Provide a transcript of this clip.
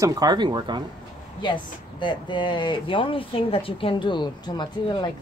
Some carving work on it. Yes, the only thing that you can do to material like